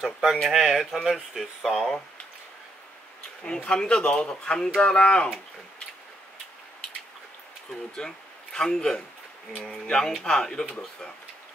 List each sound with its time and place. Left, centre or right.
0.0 s speech: centre
3.4 s speech: centre
8.0 s speech: centre